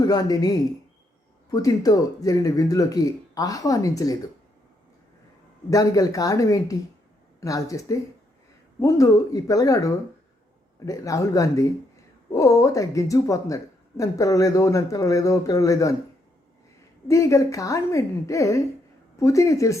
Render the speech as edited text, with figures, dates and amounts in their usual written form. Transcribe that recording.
గాంధీని పుతిన్తో జరిగిన విందులోకి ఆహ్వానించలేదు. దానికి గల కారణం ఏంటి అని ఆలోచిస్తే, ముందు ఈ పిల్లగాడు అంటే రాహుల్ గాంధీ తగ్గించుకుపోతున్నాడు, నన్ను పిలవలేదు, నన్ను పిలవలేదు, పిలవలేదు అని. దీనికి గల కారణం ఏంటంటే పుతిన్ తెలుసు.